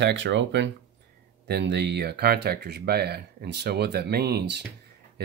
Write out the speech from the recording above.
Contacts are open, then the contactor's bad. And so what that means